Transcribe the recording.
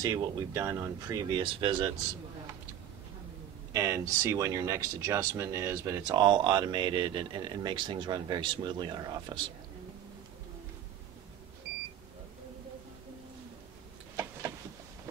See what we've done on previous visits and see when your next adjustment is, but it's all automated and makes things run very smoothly in our office.